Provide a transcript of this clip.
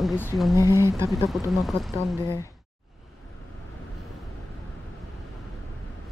ですよね。食べたことなかったんで。